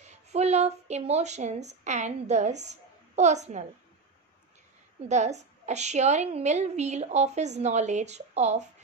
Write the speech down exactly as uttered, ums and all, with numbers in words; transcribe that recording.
Full of emotions and thus personal. Thus assuring Mill Wheel of his knowledge of.